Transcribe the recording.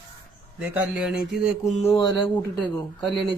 ഇതേ കല്യാണേച്ചി ഇതേ കുന്ന് പോലെ കൂട്ടിട്ടേക്കും. കല്യാണി.